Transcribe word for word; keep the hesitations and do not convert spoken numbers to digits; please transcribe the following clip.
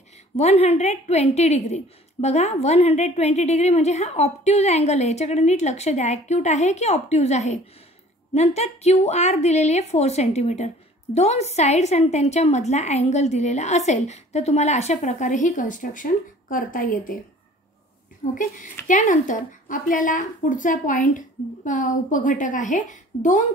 One hundred twenty degree. बघा, one hundred twenty degree म्हणजे हा ऑब्ट्यूज अँगल आहे. याच्याकडे नीट लक्ष द्या, ॲक्यूट आहे की ऑब्ट्यूज आहे. नंतर क्यू आर दिलेली आहे फोर सेंटीमीटर. दोन साईड्स आणि त्यांच्यामधला अँगल दिलेला असेल तर तुम्हाला अशा प्रकारे ही कन्स्ट्रक्शन करता येते. ओके, त्यानंतर आपल्याला पुढचा पॉईंट उपघटक आहे दोन.